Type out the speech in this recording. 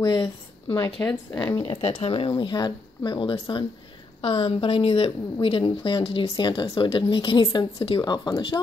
With my kids. I mean, at that time I only had my oldest son. But I knew that we didn't plan to do Santa, so it didn't make any sense to do Elf on the Shelf.